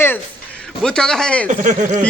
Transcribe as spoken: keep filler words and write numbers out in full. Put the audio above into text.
বুঝছো গাইস?